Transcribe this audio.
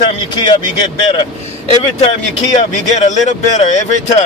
Time you key up, you get better. Every time you key up, you get a little better every time.